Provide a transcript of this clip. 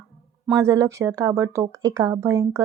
माझं लक्ष ताबडतोब एका भयंकर.